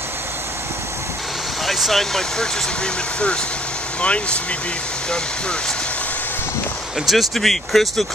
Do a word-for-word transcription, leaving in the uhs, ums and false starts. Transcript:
I signed my purchase agreement first. Mine's to be done first. And just to be crystal clear.